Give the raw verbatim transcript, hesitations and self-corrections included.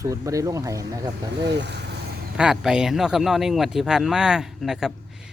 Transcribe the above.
สูตรบ่ได้ลงให้นะครับก็เลย พลาดไปเนอกครับเนอกในงวดที่ผ่านมานะครับ